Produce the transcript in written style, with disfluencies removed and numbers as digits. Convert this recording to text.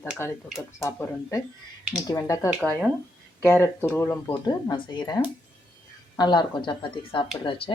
தக்காளி தொக்கு சாப்பிட்றோன்ட்டு இன்றைக்கி வெண்டைக்காய் காயும் கேரட் துருவலும் போட்டு நான் செய்கிறேன். நல்லாயிருக்கும் சப்பாத்திக்கு சாப்பிட்றச்ச.